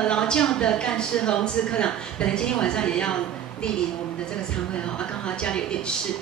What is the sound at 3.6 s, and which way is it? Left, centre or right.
Speech, left.